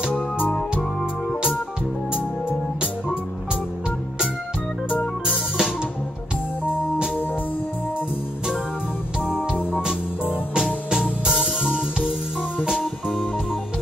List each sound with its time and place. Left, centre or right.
5.2 s music: centre
10.9 s music: centre
12.8 s music: centre